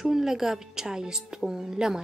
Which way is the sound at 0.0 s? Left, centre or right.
Centre.